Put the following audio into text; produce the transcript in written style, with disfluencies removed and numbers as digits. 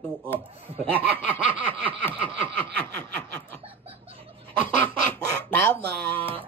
Two off. Tama.